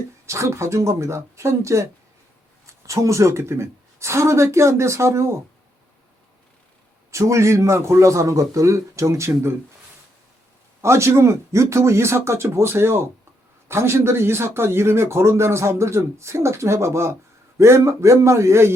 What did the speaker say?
잘 봐준 겁니다. 현재 총수였기 때문에. 사료밖에 안 돼, 사료. 죽을 일만 골라서 하는 것들, 정치인들. 아, 지금 유튜브 이사카 좀 보세요. 당신들이 이사카 이름에 거론되는 사람들 좀 생각 좀 해봐봐. 웬만하면 왜